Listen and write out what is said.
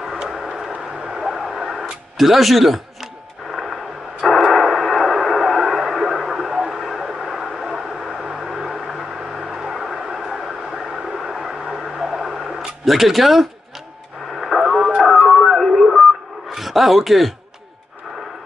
T'es là, Gilles? Y a quelqu'un? Ah, ok.